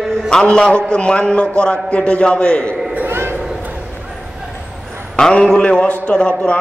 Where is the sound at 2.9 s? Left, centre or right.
Right.